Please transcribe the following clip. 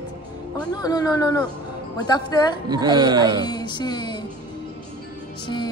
Oh, no, no, no, no, no. But after, she.